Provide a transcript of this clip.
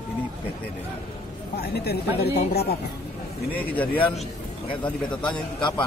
Ini PT DH. Pak, ini dari tahun berapa, Pak? Ini kejadian, makanya tadi beta tanya itu kapan.